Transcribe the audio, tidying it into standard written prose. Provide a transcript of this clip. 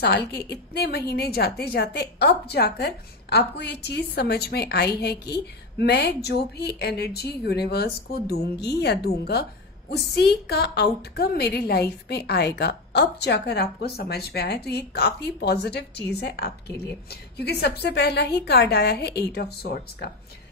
साल के इतने महीने जाते जाते अब जाकर आपको ये चीज समझ में आई है कि मैं जो भी एनर्जी यूनिवर्स को दूंगी या दूंगा उसी का आउटकम मेरी लाइफ में आएगा। अब जाकर आपको समझ में आए तो ये काफी पॉजिटिव चीज है आपके लिए, क्योंकि सबसे पहला ही कार्ड आया है 8 ऑफ स्वॉर्ड्स का।